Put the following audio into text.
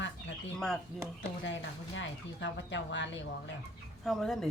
มักละติ มักอยู่ ตัวใดล่ะคุณยายที่เขาเจ้าว่าเลขออกแล้ว เฮาบ่ทันได้